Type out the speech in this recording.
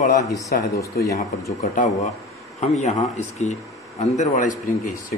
वाला हिस्सा है दोस्तों यहाँ पर जो कटा हुआ, हम यहाँ इसके अंदर वाला स्प्रिंग के हिस्से।